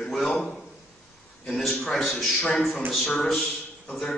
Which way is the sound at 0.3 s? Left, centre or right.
Centre.